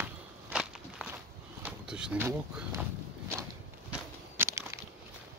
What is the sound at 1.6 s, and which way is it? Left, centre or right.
Speech, centre.